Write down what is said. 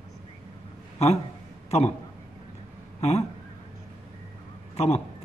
Ha? Tamam. Ha? Tamam.